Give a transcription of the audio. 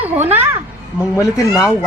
हो ना. मग मला ते नाव.